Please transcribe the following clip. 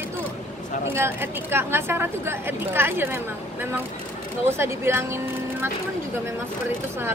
Itu tinggal etika, nggak syarat juga, etika aja memang. Memang nggak usah dibilangin Mat pun juga memang seperti itu.